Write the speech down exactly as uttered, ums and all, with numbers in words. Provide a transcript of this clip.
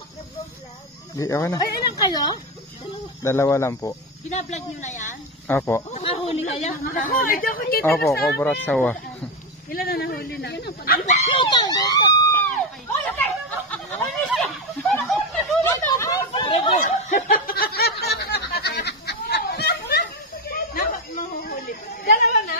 Di, okay na. Ay, ilan kayo? Dalawa lang po. Binablog niyo na yan? Opo. Nakahuli kayo? Nakahuli. Opo, cobra at sawa. Ilan na nahuli na? Mahuhuli pa. Dalawa na?